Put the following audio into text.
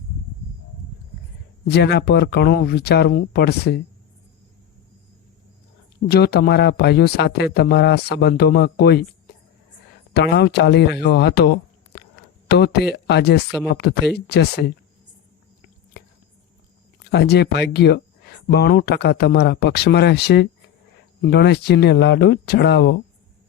જેના પર ઘણું વિચારવું પડશે. જો તમારા ભાઈઓ સાથે તમારા સંબંધોમાં કોઈ તણાવ ચાલી રહ્યો હતો, તો તે આજે સમાપ્ત થઈ જશે. આજે ભાગ્ય 92% તમારા પક્ષમાં રહેશે. ગણેશજીને લાડુ ચડાવો.